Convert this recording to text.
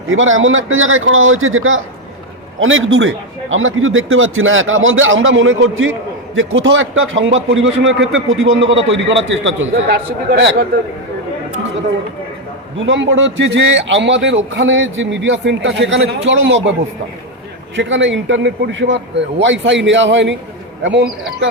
এবার এমন একটা জায়গায় করা হয়েছে যেটা অনেক দূরে, আমরা কিছু দেখতে পাচ্ছি না। এক, আমরা মনে করছি যে কোথাও একটা সংবাদ পরিবেশনের ক্ষেত্রে প্রতিবন্ধকতা তৈরি করার চেষ্টা চলছে। এক। দু নম্বর হচ্ছে যে আমাদের ওখানে যে মিডিয়া সেন্টার, সেখানে চরম অব্যবস্থা, সেখানে ইন্টারনেট পরিষেবা, ওয়াইফাই নেওয়া হয়নি, এমন একটা।